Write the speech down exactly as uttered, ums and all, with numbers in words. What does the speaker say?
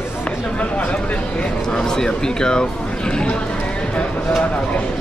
It's obviously a pico.